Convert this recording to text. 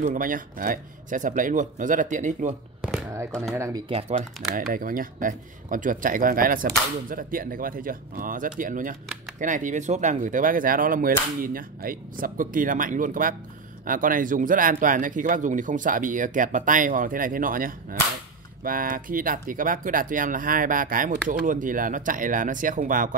Luôn các bác nhá. Đấy, sẽ sập lẫy luôn, nó rất là tiện ích luôn. Đấy, con này nó đang bị kẹt các bác này. Đấy, đây các bác nhá. Đây, con chuột chạy con cái là sập lẫy luôn, rất là tiện đây các bác thấy chưa? Nó rất tiện luôn nhá. Cái này thì bên shop đang gửi tới bác cái giá đó là 15.000 nhá. Đấy, sập cực kỳ là mạnh luôn các bác. Con này dùng rất là an toàn nhá, khi các bác dùng thì không sợ bị kẹt vào tay hoặc là thế này thế nọ nhá. Đấy. Và khi đặt thì các bác cứ đặt cho em là 2-3 cái một chỗ luôn thì là nó chạy là nó sẽ không vào.